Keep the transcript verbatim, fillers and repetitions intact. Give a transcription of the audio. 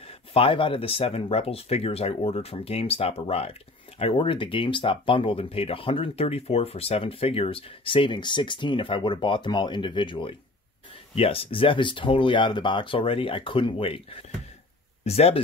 Five out of the seven Rebels figures I ordered from GameStop arrived. I ordered the GameStop bundled and paid a hundred thirty-four dollars for seven figures, saving sixteen dollars if I would have bought them all individually. Yes, Zeb is totally out of the box already. I couldn't wait. Zeb is